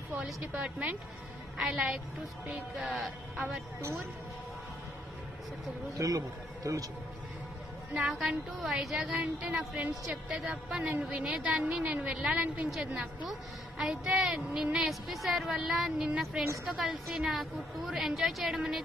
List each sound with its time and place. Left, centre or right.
0.1 s a woman's voice: right
2.8 s a woman's voice: centre
5.9 s a man's voice: right
8.1 s a woman's voice: centre